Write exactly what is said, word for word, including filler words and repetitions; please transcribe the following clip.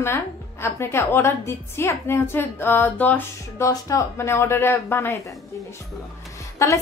না, আপনাকে অর্ডার দিচ্ছি, আপনি হচ্ছে দশ দশটা মানে অর্ডারে বানাই দেন জিনিসগুলো। তাহলে।